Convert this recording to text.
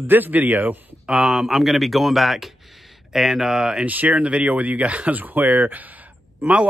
This video, I'm going to be going back and sharing the video with you guys where my